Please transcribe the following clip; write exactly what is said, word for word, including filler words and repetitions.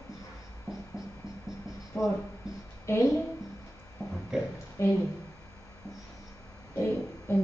Por L. ¿Por qué? L. E,